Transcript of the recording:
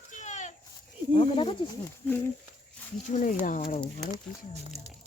আমাকে দেখাচ্ছিস না? পিছনে যা, আরো আরো পিছনে যা।